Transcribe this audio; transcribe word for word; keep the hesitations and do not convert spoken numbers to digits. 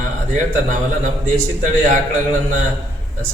ಅದು ಹೇಳ್ತಾರೆ, ನಾವೆಲ್ಲ ನಮ್ಮ ದೇಶಿ ತಳಿ ಆಕಳುಗಳನ್ನು.